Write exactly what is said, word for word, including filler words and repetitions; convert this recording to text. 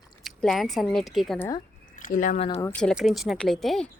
Plants అన్నిటికీ కదా ఇలా మనం చిలకరించినట్లయితే.